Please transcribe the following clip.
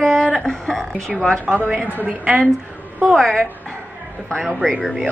Make sure you watch all the way until the end for the final braid reveal.